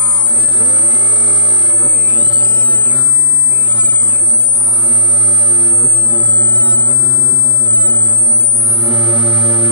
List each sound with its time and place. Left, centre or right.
5.5 s music: right
8.7 s music: right